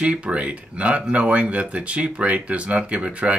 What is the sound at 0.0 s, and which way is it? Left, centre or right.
Speech, centre.